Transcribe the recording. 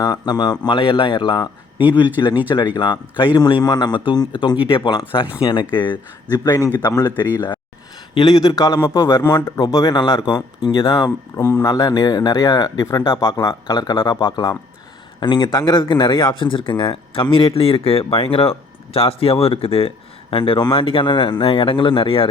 நம்ம மலையெல்லாம் ஏறலாம், நீர்வீழ்ச்சியில் நீச்சல் அடிக்கலாம், கயிறு மூலியமாக நம்ம தொங்கிட்டே போகலாம். சாரி, எனக்கு ஜிப்லைனிங்க்கு தமிழில் தெரியல. இலையுதிர் காலம் அப்போ வெர்மாண்ட் ரொம்பவே நல்லாயிருக்கும். இங்கே தான் ரொம்ப நல்லா நிறையா டிஃப்ரெண்ட்டாக பார்க்கலாம், கலர் கலராக பார்க்கலாம். நீங்கள் தங்குறதுக்கு நிறைய ஆப்ஷன்ஸ் இருக்குங்க. கம்மி ரேட்லேயும் இருக்குது, பயங்கர ஜாஸ்தியாகவும் இருக்குது. அண்டு ரொமான்டிக்கான இடங்களும் நிறையா.